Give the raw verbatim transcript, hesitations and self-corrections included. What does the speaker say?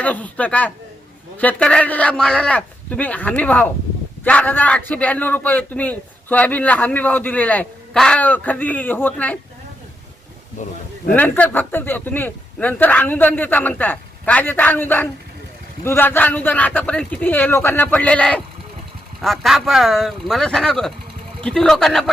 सुचतं का? शेतकऱ्याच्या मालाला तुम्ही हमी भाव चार हजार आठशे ब्याण्णव रुपये तुम्ही सोयाबीनला हमी भाव दिलेला आहे, का खरेदी होत नाही? नंतर फक्त ते- तुम्ही नंतर अनुदान देता म्हणता. काय देता अनुदान? दुधाचं अनुदान आतापर्यंत किती लोकांना पडलेलं आहे? हा, का प- मला सांगा, किती लोकांना?